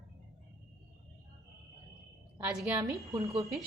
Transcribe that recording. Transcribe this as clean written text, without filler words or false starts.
আজকে আমি ফুলকপির